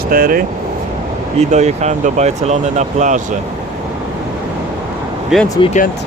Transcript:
4 i dojechałem do Barcelony na plażę. Więc weekend.